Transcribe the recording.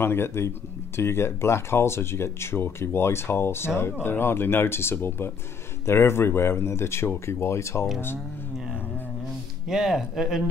Trying to get do you get black holes or do you get chalky white holes? So they're hardly noticeable, but they're everywhere, and they're the chalky white holes. Yeah. And